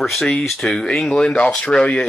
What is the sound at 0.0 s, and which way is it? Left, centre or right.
Speech, centre.